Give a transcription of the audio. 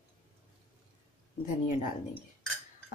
धनिया डाल देंगे।